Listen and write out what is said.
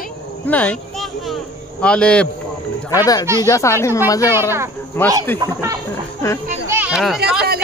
नहीं। अरे बाप रे, अरे जीजा साली में मजे हो रहा है, मस्ती। हाँ।